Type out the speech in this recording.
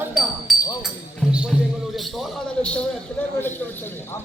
இப்போது எங்களுடைய தோளானது திணர்வெடுத்து விட்டது.